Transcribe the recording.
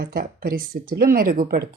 పరిస్థితులు మెరుగుపడతాయి.